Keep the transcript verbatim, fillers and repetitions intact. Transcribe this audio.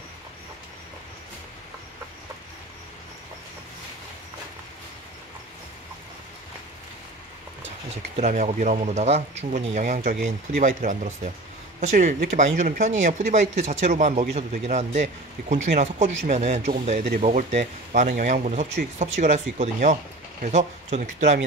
자, 이제 귀뚜라미하고 mealworm으로다가 충분히 영양적인 푸디바이트를 만들었어요. 사실 이렇게 많이 주는 편이에요. 푸디바이트 자체로만 먹이셔도 되긴 하는데 곤충이랑 섞어주시면은 조금 더 애들이 먹을 때 많은 영양분을 섭취, 섭식을 할 수 있거든요. 그래서 저는 귀뚜라미.